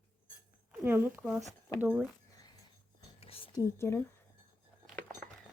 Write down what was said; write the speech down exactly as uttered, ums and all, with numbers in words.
Не, ну класно, подобається. Стікери.